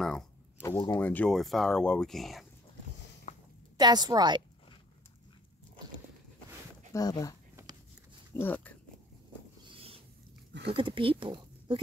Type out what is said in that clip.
No, but we're going to enjoy fire while we can. That's right. Bubba, look. Look at the people. Look.